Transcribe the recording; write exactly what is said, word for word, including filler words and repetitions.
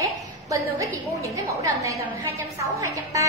Bình thường các chị mua những cái mẫu đầm này tầm hai trăm sáu mươi, hai trăm ba mươi.